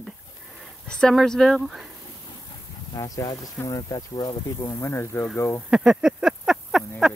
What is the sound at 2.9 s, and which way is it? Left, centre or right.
Speech, left.